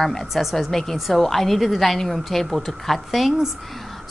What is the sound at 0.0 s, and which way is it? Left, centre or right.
Speech, centre.